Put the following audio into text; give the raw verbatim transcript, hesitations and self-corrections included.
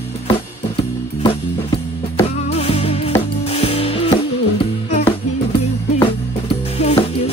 Oh, I can't resist. So.